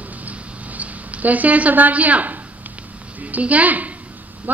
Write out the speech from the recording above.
कैसे हैं सरदार जी आप? ठीक है?